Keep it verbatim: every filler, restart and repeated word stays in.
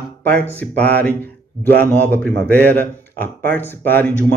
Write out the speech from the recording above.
Participarem da Nova Primavera, a participarem de uma